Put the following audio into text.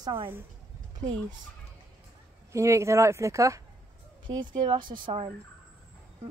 Sign, please. Can you make the light flicker? Please give us a sign.